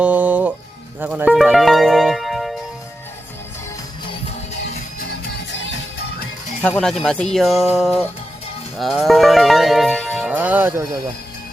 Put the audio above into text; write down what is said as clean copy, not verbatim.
사고 나지 마요. 사고 나지 마세요. 아, 예. 아, 좋아, 좋아, 좋아.